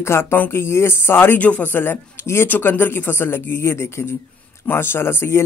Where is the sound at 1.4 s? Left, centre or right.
Left.